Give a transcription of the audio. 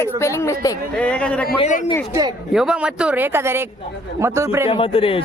Spelling mistake. यो बा मथुर 1001 मथुर प्रेमी.